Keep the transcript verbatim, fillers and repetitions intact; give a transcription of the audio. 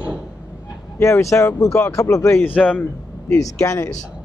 Yeah, so we've got a couple of these um, these gannets.